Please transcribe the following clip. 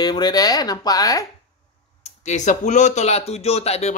Murid nampak eh? Okey, 10 tolak 7 tak ada.